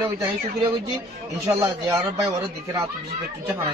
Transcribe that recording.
Añí cúkuriya goijjí. Incállah, ze añárar bái ore dekí añáttu beci fettu hana.